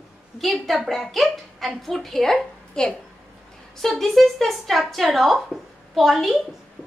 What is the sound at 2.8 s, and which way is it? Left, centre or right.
Speech, centre.